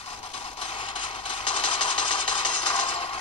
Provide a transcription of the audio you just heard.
(no speech)